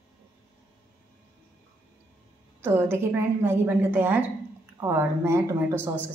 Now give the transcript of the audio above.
तो देखिए friend, Maggi बनकर तैयार और मैं टोमेटो सॉस के।